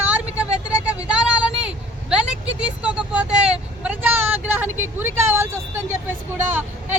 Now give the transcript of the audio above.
కార్మిక వ్యతిరేక విధానాలని వెనక్కి తీసుకోకపోతే ప్రజా ఆగ్రహానికి గురి కావాల్సి వస్తుందని చెప్పేసి కూడా.